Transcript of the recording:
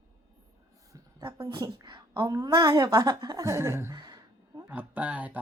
따봉이 엄마 해봐. 아빠 해봐.